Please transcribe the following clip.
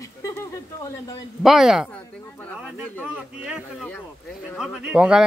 Vaya. Póngale.